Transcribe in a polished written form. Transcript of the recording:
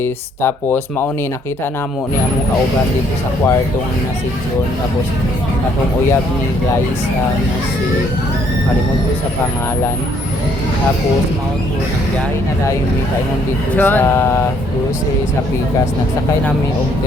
Tapos mao ni nakita namo ni among kauban dito sa kwarto nga si John, tapos katong uyab ni Glaiza na si, kalimot ko sa pangalan. Tapos mao to, nagbiyahe na dayon mi paingon dito sa grocery sa Pikas. Nagsakay nami og.